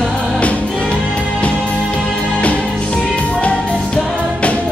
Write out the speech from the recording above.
Si puedes darme.